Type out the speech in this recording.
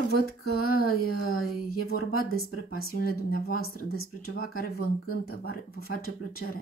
Văd că e vorba despre pasiunile dumneavoastră, despre ceva care vă încântă, vă face plăcere.